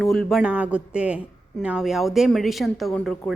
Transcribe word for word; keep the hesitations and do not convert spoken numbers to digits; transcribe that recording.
ಉಲ್ಬಣ ಆಗುತ್ತೆ. ನಾವು ಯಾವುದೇ ಮೆಡಿಷನ್ ತೊಗೊಂಡ್ರೂ ಕೂಡ.